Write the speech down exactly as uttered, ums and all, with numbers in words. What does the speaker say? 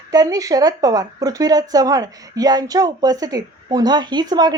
त्यांनी शरद पवार, पृथ्वीराज चव्हाण यांच्या उपस्थितीत पुन्हा हीच मागणी.